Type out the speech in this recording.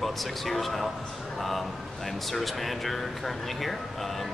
About 6 years now. I'm the service manager currently here.